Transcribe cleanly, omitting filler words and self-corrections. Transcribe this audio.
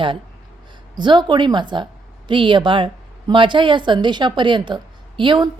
जो कोणी माझा प्रिय बाळ माझ्या या संदेशापर्यंत येऊन.